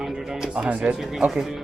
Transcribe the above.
100. Okay.